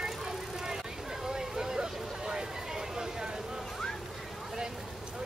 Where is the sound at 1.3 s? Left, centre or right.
Centre.